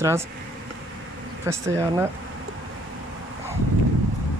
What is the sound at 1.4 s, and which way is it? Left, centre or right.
Speech, centre.